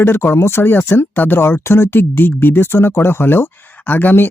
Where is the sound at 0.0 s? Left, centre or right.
Left.